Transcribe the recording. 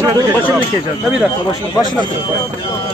Başını keseceğiz. Bir dakika başına koy.